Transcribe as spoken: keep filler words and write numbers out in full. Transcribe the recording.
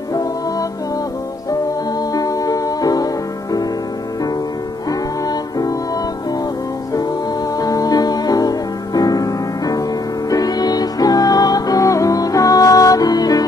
War goes on, and war goes on. This devil.